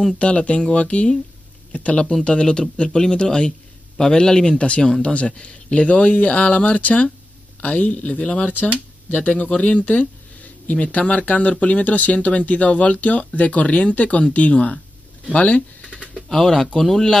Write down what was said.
Punta la tengo aquí, esta es la punta del otro del polímetro, ahí, para ver la alimentación. Entonces le doy a la marcha, ahí le doy la marcha, ya tengo corriente y me está marcando el polímetro 122 voltios de corriente continua, ¿vale? Ahora con un